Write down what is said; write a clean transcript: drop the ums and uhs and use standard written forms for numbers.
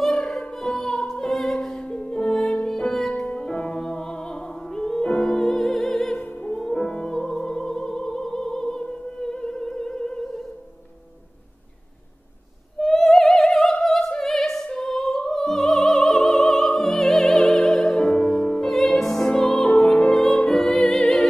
Turbate le mie care fole. Io così soave il sogno mio.